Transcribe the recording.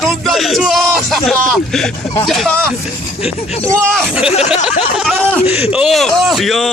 존나 좋아. 야. 우와. 어, 이야.